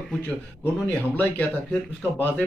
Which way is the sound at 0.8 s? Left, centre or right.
Centre.